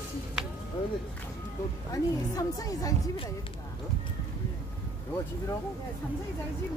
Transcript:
아니, 삼성이 자기 집이라 여기가. 여기가 집이라고? 네, 삼성이 자기 집.